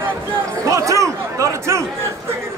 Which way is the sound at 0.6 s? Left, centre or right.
Right.